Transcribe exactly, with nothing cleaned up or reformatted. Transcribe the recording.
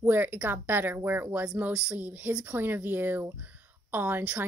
where it got better, where it was mostly his point of view on trying.